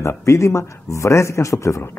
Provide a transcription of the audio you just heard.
Ένα πήδημα βρέθηκαν στο πλευρό του.